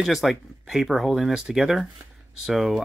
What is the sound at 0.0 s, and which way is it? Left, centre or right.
Speech, centre.